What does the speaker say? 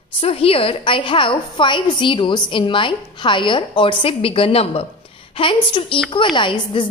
So here I have 5 zeros in my higher or say bigger number. Hence, to equalize this